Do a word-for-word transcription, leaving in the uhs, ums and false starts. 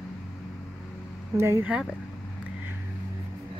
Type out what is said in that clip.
And there you have it.